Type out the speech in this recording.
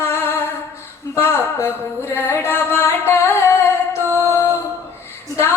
बाप हुरडा वाटतो.